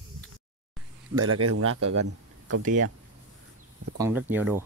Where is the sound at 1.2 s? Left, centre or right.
Right.